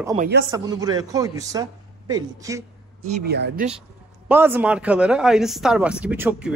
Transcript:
Ama Yasa bunu buraya koyduysa belli ki iyi bir yerdir. Bazı markalara aynı Starbucks gibi çok güveniyorum.